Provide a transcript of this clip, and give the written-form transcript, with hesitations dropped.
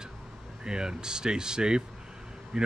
And stay safe.